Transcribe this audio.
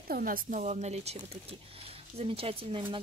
Это у нас снова в наличии вот такие замечательные.